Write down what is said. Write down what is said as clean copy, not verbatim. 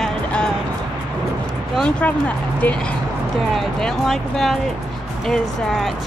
And the only problem that I didn't like about it is that